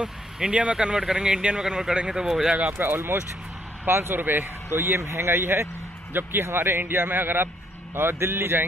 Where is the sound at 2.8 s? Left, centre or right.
Right.